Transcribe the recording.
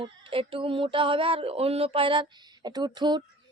একটু মোটা হবে, আর অন্য পায়রার একটু ঠোঁট।